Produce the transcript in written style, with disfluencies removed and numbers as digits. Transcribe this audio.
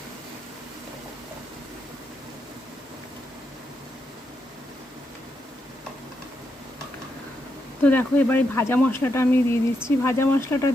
তো দেখো এবারে ভাজা মশলাটা আমি দিয়ে দিচ্ছি। ভাজা মশলাটা।